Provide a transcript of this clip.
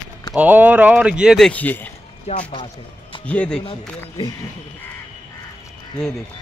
और ये देखिए, क्या बात है, ये देखिए, ये देखिए।